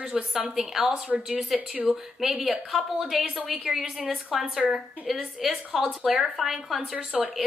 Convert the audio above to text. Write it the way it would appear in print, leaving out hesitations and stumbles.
With something else, reduce it to maybe a couple of days a week you're using this cleanser. It is called clarifying cleanser, so it